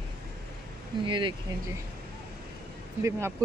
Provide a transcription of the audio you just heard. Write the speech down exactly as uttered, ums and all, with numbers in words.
ये देखें जी, अभी मैं आपको।